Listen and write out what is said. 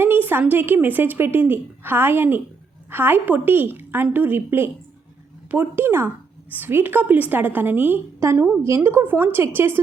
సంజయ్కి message పెట్టింది hi అని. Hi పొట్టి అంటూ రిప్లై. పొట్టినా? స్వీట్గా పిలుస్తాడా తనని? తను ఎందుకు ఫోన్ చెక్ చేస్తుంది?